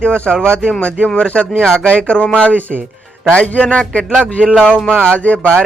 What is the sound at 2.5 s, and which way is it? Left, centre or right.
Speech, right.